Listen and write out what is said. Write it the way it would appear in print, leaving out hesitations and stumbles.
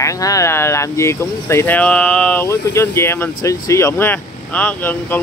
Ha, là làm gì cũng tùy theo quý cô chú anh chị em mình sử dụng ha. Đó, con.